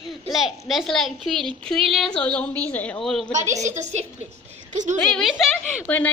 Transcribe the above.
Like there's like trillions of zombies like all over the place. But this is the safe place. Cause no Wait, when I.